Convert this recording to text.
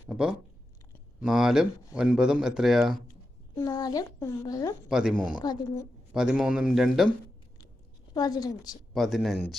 അപ്പോൾ 4ഉം 9ഉം എത്രയാ? 4 9 13. 13. 13ഉം 2ഉം 15. 15.